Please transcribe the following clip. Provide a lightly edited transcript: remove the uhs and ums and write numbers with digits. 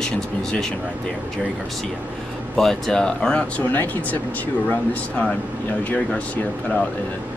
Musician right there, Jerry Garcia. But so in 1972, around this time, you know, Jerry Garcia put out a